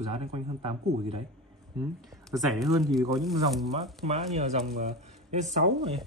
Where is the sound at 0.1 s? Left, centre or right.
Centre.